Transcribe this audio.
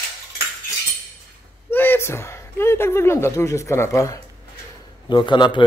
No i co? No i tak wygląda. Tu już jest kanapa. Do kanapy.